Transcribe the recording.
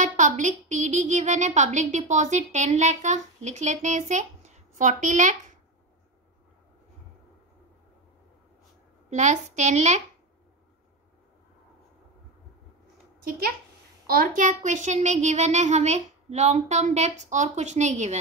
Public PD given है, public deposit 10 lakh का, लिख लेते हैं इसे 40 लाख प्लस 10 लाख, ठीक है। और क्या क्वेश्चन में गिवन है हमें? Long term debts और कुछ नहीं गिवन।